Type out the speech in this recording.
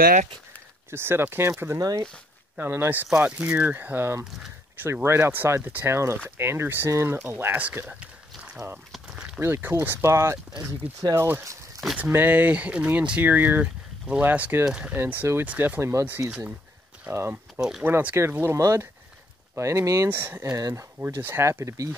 Back, just set up camp for the night. Found a nice spot here, actually right outside the town of Anderson, Alaska. Really cool spot. As you can tell, it's May in the interior of Alaska, and so it's definitely mud season. But we're not scared of a little mud by any means, and we're just happy to be